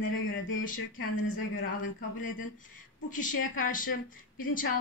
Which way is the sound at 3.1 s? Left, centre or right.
Left.